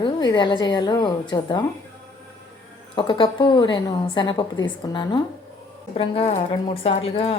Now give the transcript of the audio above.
ఇది ఎలా చేయాలో చూద్దాం. ఒక కప్పు నేను శనగపప్పు తీసుకున్నాను. శుభ్రంగా 2-3 సార్లుగా.